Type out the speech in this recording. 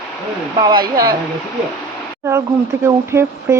বাবাই, হ্যাঁ। ঘুম থেকে উঠে।